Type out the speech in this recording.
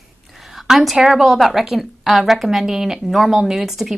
I'm terrible about recommending normal nudes to people.